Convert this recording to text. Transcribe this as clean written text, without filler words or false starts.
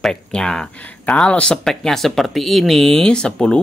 Speknya. Kalau speknya seperti ini, 10